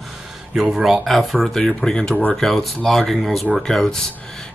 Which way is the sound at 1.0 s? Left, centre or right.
Centre.